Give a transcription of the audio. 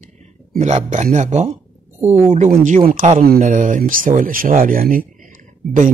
ملعب عنابة. ولو نجي ونقارن مستوى الأشغال يعني بين.